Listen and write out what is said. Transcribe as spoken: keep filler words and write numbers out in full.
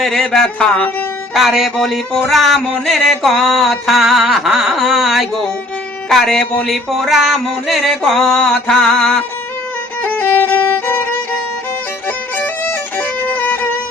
রে ব্যথা, কারে বলি পোড়া মনের কথা, হায় গো, কারে বলি পোড়া মনের কথা।